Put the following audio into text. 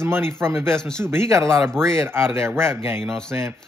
Money from investments too, but he got a lot of bread out of that rap game, you know what I'm saying?